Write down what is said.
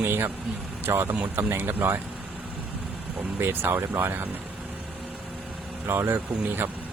นี้ครับ จอตำหมุนตำแหน่งเรียบร้อย ผมเบสเสาเรียบร้อยแล้วครับเนี่ย รอเลิกพรุ่งนี้ครับ